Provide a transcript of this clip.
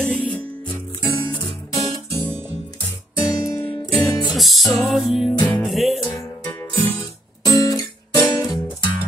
If I saw you in heaven?